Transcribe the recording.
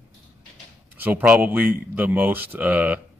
So probably the most